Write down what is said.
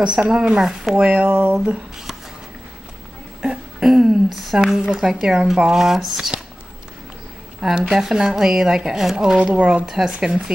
So some of them are foiled. Some look like they're embossed. Definitely like an old world Tuscan